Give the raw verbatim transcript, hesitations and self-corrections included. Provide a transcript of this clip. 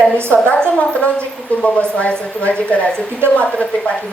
त्यांनी स्वतःचं मात्र जे कुटुंब बसवायचं किंवा जे करायचं तिथं मात्र ते पाठी.